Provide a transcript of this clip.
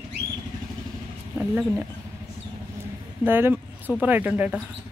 നല്ല പിന്നെ എന്തായാലും സൂപ്പറായിട്ടുണ്ട് കേട്ടോ.